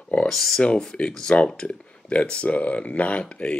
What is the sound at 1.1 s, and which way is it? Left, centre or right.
Speech, centre.